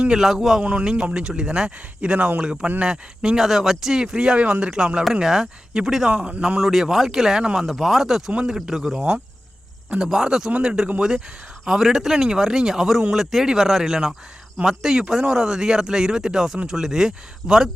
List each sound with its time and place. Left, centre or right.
0.1 s speech: centre
0.6 s speech: right
1.1 s speech: centre
3.3 s speech: centre
4.4 s speech: right; by 6.1 s centre
6.1 s speech: right
6.6 s speech: centre
7.7 s speech: centre; by 9.2 s right
10.0 s speech: centre